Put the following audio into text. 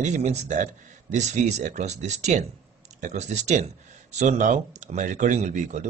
And it means that this V is across this 10, across this 10. So now my recording will be equal to